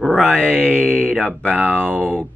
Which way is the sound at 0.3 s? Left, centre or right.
Left.